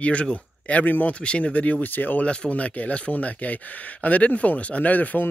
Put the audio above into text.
Years ago. Every month we seen a video, we'd say, oh, let's phone that guy, let's phone that guy. And they didn't phone us. And now they're phoning.